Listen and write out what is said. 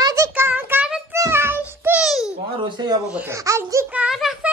ଆଜି କଣ କରୁଛୁ? କଣ ରୋଷେଇ ହବ ପଚାର। ଆଜି କଣ?